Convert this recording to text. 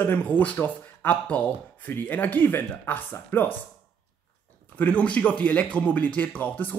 Dem Rohstoffabbau für die Energiewende. Ach, sag bloß. Für den Umstieg auf die Elektromobilität braucht es